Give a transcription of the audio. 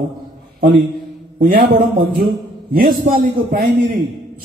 अनि यहाँबाट पनि भन्छु, यसपालिको प्राइमेरी।